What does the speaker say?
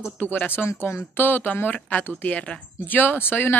tu corazón, con todo tu amor a tu tierra. Yo soy una